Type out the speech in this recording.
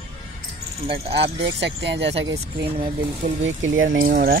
But आप देख सकते हैं जैसा कि स्क्रीन में बिल्कुल भी क्लियर नहीं हो रहा है।